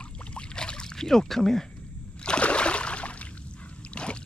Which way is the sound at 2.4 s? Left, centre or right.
Left.